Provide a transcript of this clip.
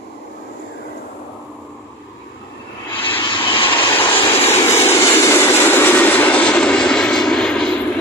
(no speech)